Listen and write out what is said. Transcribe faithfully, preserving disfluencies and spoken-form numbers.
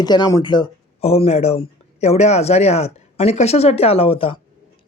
त्यांना म्हटलं, अहो मॅडम, एवढ्या आजारी आहात आणि कशासाठी आला होता?